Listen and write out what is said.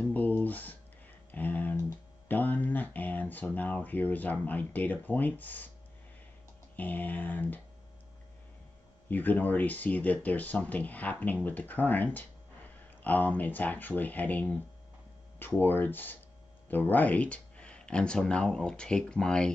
Symbols and done. And so now here's my data points, and you can already see that there's something happening with the current. It's actually heading towards the right. And so now I'll take my